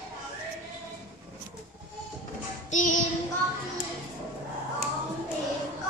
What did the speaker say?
Tiền con. Con tiền.